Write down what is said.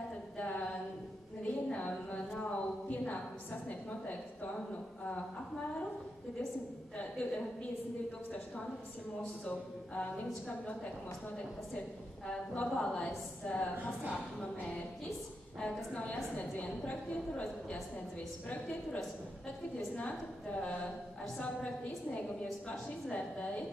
Tad nevienam nav pienākums sasniegt noteiktu tonu apmēru. Tad 252 tūkstoši tonu, kas ir mūsu mīnusskābju noteikumos noteikti, tas ir globālais pasākuma mērķis, kas nav jāsniedz vienu projektu ietvaros, bet jāsniedz visu projektu ietvaros. Tad, kad jūs nākat ar savu projektu iesniegumu, jūs paši izvērtējat,